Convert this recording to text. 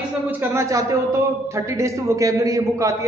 इसमें कुछ करना चाहते हो तो 30 days to vocabulary ये बुक आती है।